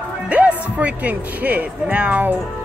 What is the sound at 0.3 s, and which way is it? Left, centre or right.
Speech, centre.